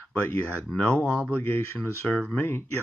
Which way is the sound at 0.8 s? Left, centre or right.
Centre.